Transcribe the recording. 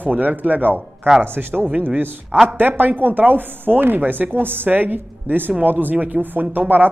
Fone, olha que legal. Cara, vocês estão vendo isso? Até para encontrar o fone, velho, você consegue desse modozinho aqui um fone tão barato.